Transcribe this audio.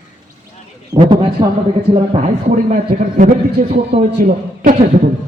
গত ম্যাচটা আমরা দেখেছিলাম একটা high scoring match, যেখানে 70 চেস করতে হয়েছিল।